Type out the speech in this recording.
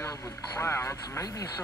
Filled with clouds, maybe some.